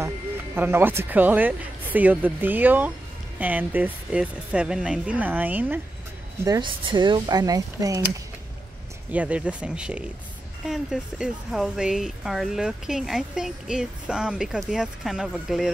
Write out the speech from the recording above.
I don't know what to call it, Seal the Deal, and this is $7.99. There's two, and I think, yeah, they're the same shades. And this is how they are looking. I think it's because it has kind of a